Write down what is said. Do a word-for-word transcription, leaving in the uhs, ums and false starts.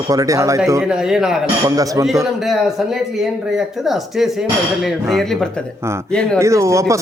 Quality ಹಾಳಾಯ್ತು. ಏನು ಏನಾಗಲ್ಲ. ಫಂಗಸ್ ಬಂತು. ಈಗ ನಮ್ಮ ಸನ್ಲೈಟ್ಲಿ ಏನು ಡ್ರೈ ಆಗ್ತದೆ, ಅಷ್ಟೇ ಸೇಮ್ ಇದರಲ್ಲಿ ಡ್ರೈಯರ್ಲಿ ಬರ್ತದೆ. ಹಾಂ ಏನು ಇದು ವಾಪಸ್.